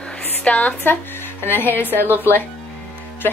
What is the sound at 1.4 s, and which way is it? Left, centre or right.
Speech, left.